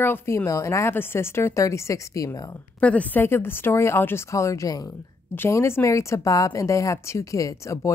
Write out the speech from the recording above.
Female, and I have a sister, 36 female. For the sake of the story, I'll just call her Jane. Jane is married to Bob and they have two kids, a boy.